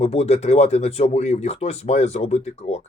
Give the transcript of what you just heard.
Буде тривати на цьому рівні. Хтось має зробити крок.